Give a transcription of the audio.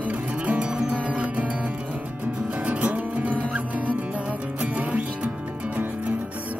(no speech)